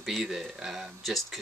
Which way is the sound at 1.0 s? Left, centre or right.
Centre.